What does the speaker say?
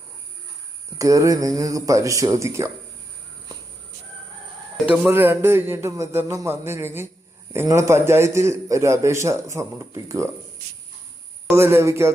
കയറി നിങ്ങൾക്ക് പരിശോധിക്കാം. സെപ്റ്റംബർ 2 കഴിഞ്ഞിട്ടും വിതരണം വന്നില്ലെങ്കിൽ നിങ്ങൾ പഞ്ചായത്തിൽ ഒരു അപേക്ഷ സമർപ്പിക്കുക. തുക ലഭിക്കാത്ത.